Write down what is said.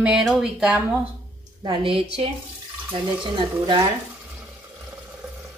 Primero ubicamos la leche natural.